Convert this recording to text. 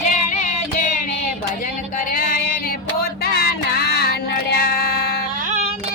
જેણે જેણે ભજન કર્યા એને પોતાના નડ્યા.